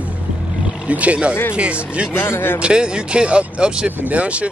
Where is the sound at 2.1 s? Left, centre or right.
Left.